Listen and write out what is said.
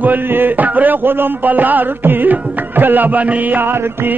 ګلې پرېښودم په لار کې، کله به مې یار کې.